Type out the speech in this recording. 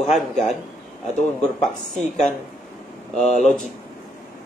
Bertuhankan atau berpaksikan logik.